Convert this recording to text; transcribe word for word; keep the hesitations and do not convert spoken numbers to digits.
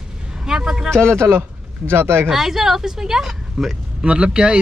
यहाँ पकड़ो। चलो चलो जाता है घर। हाँ, इस बार ऑफिस में क्या? मतलब क्या है?